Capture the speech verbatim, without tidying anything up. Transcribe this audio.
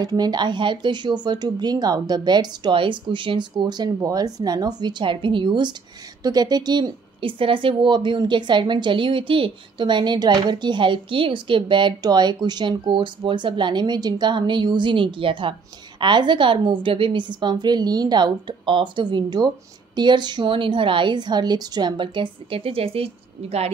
I helped the chauffeur to bring out the beds, toys, cushions, coats and balls, none of which had been used. तो कहते कि इस तरह से वो अभी उनकी एक्साइटमेंट चली हुई थी, तो मैंने ड्राइवर की हेल्प की उसके bed, toy, cushion, coats, ball सब लाने में, जिनका हमने यूज़ ही नहीं किया था। As the car moved away, Missus Pumphrey leaned out of the window. Tears shone in her eyes, her lips trembled. कहते जैसे गाड़ी।